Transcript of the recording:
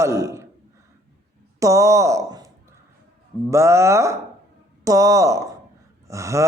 தா, ப, தா, ஹ.